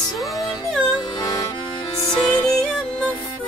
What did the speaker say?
Sola sería más.